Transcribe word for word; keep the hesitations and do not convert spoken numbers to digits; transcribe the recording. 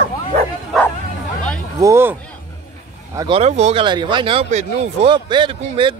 Vou. Agora eu vou, galerinha. Vai não, Pedro. Não vou, Pedro, com medo.